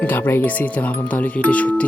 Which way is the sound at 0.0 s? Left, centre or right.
Left.